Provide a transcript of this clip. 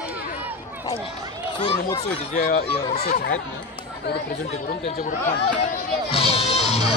सुवर्ण महोत्सव जे या वर्षाचे आहेत ना, एवढे प्रेझेंट करून त्यांच्याबरोबर.